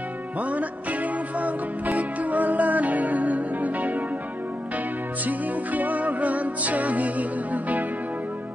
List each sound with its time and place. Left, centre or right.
0.4 s music: right
2.0 s music: right
5.2 s music: right